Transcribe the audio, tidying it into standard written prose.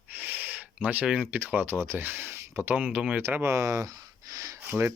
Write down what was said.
Почав він підхватувати. Потім, думаю, треба лити.